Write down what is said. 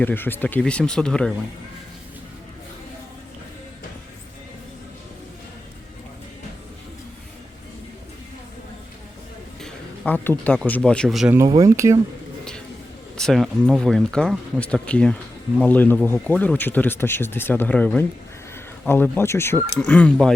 Щось таке, 800 гривень. А тут також бачу вже новинки. Це новинка, ось такі малинового кольору, 460 гривень. Але бачу, що